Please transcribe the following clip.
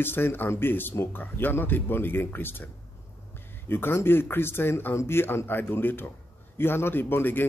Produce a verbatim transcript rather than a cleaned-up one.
Christian and be a smoker. You are not a born again Christian. You can't be a Christian and be an idolater. You are not a born again.